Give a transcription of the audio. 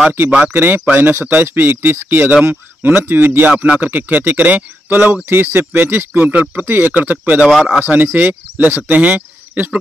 की बात करें, पायोनियर 27P31 की अगर हम उन्नत विधियां अपना करके खेती करें तो लगभग 30 से 35 क्विंटल प्रति एकड़ तक पैदावार आसानी से ले सकते हैं। इस प्रकार।